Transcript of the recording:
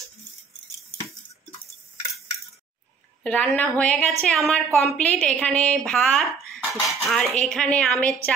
রান্না হয়ে গেছে আমার কমপ্লিট। এখানে ভাত আর এখানে আমের।